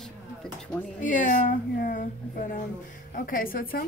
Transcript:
For 20 years. Yeah, but okay, so it sounds